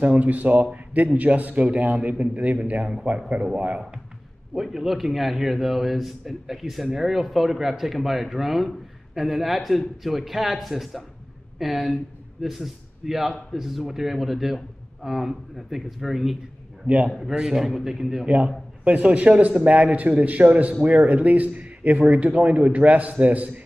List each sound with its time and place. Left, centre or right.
0.0 s speech: right
4.6 s a man's voice: centre
16.8 s speech: centre
17.2 s a man's voice: centre
18.2 s speech: right